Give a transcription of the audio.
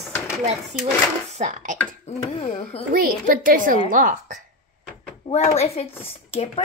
Let's see what's inside. Ooh, wait, but there's a lock. Well, if it's Skipper.